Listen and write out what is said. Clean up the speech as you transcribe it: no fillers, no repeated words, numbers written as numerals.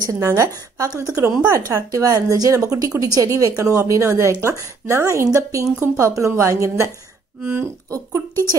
வச்சுருந்தாங்க. பார்க்குறதுக்கு ரொம்ப அட்ராக்டிவாக இருந்துச்சு. நம்ம குட்டி குட்டி செடி வைக்கணும் அப்படின்னு வந்து வைக்கலாம். நான் இந்த பிங்க்கும் பர்பிளும் வாங்கியிருந்தேன். குட்டி செடி.